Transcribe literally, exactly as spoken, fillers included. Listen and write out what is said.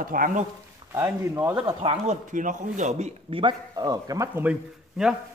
Thoáng thôi. Đấy, nhìn nó rất là thoáng luôn, thì nó không kiểu bị bí bách ở cái mắt của mình nhá.